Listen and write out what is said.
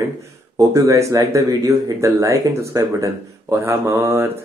Hope you guys like the video, hit the like and subscribe button. और हाँ, Mamaearth.